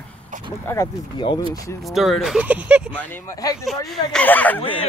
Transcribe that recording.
Look, I got this deodorant shit on. Stir it up. My name, Hector, bro, you making this weird.